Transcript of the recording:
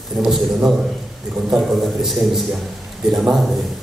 Tenemos el honor de contar con la presencia de la madre.